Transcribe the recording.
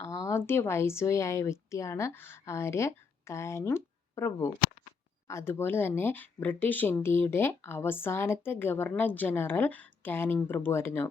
ആദ്യ വൈസ്രോയി ആയ വ്യക്തിയാണ് ആര്? കാനിങ് പ്രഭു. അതുപോലെ തന്നെ ബ്രിട്ടീഷ് ഇന്ത്യയുടെ അവസാനത്തെ ഗവർണർ ജനറൽ കാനിങ് പ്രഭു ആയിരുന്നു.